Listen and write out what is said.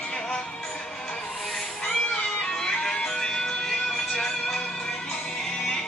Yang kering menanti hujan.